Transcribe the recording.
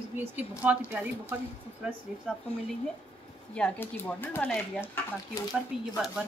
भी इसकी बहुत ही प्यारी, बहुत ही खूबसूरत स्लीव्स आपको मिली है। ये आगे की बॉर्डर वाला एरिया, बाकी ऊपर भी ये वर्क।